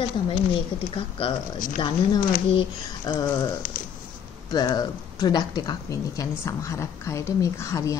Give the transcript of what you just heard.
තමයි මේක ටිකක් දනන වගේ ප්‍රොඩක්ට් එකක් වෙන්නේ. කියන්නේ සමහරක් අයට මේක හරියන්නේ.